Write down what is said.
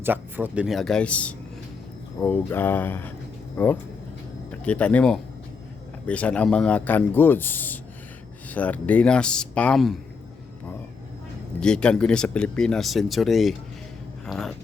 Jackfruit dinhi, guys. Og oh, nakita nimo bisan ang mga canned goods, sardinas, Spam. Oh, gikan guni sa Pilipinas, Century.